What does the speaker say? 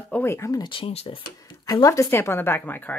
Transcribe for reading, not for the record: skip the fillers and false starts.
Oh wait, I'm going to change this. I love to stamp on the back of my card.